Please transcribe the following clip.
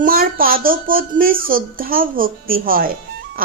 তোমার পাদপদ্মে শ্রদ্ধা ভক্তি হয়।